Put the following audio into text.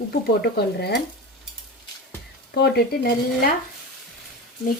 உப்பு போட்டு கொள்கிறேன். போட்டுட்டு நல்லா.